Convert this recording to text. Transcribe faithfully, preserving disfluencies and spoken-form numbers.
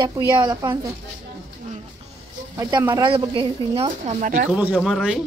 Apoyado la panza. Ahorita amarrarlo porque si no, amarrar. ¿Y cómo se amarra ahí?